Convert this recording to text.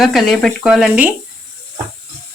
కలియపెట్టుకోవాలండి.